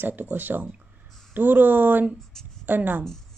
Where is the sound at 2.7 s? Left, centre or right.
Right.